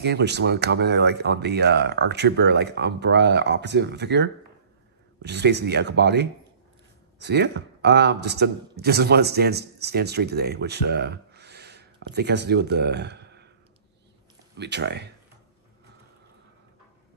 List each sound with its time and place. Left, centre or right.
0.0 s a man's voice: right
14.6 s speech: right